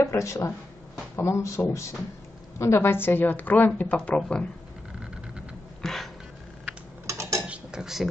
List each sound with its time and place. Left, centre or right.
0.0 s a woman's voice: left; by 4.2 s centre
5.8 s a sound: centre
7.1 s mechanisms: right
7.4 s mechanisms: centre